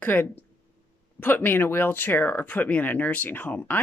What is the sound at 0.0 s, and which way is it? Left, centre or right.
Speech, left.